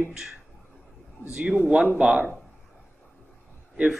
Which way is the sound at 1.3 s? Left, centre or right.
Centre.